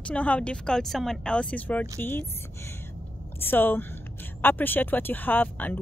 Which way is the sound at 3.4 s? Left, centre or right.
Centre.